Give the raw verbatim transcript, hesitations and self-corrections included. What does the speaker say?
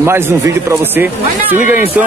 Mais um vídeo pra você. Se liga aí então.